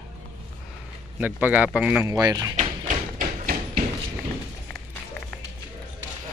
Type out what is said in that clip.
Nagpagapang ng wire.